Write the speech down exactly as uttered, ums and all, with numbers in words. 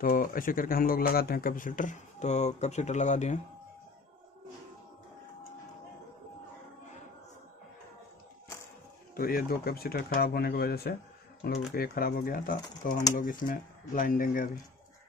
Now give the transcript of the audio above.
तो ऐसे करके हम लोग लगाते हैं कैपेसिटर। तो कैपेसिटर लगा दिए। तो ये दो कैपेसिटर ख़राब होने की वजह से हम लोगों को ये ख़राब हो गया था, तो हम लोग इसमें लाइन देंगे अभी।